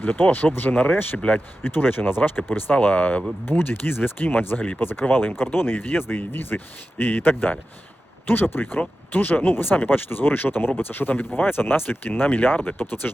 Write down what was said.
Для того, щоб вже нарешті, блядь, і Туреччина з рашки перестала будь-які зв'язки мати взагалі, позакривала їм кордони, і в'їзди, і візи, і так далі. Дуже прикро, дуже, ну, ви самі бачите згори, що там робиться, що там відбувається, наслідки на мільярди. Тобто це ж.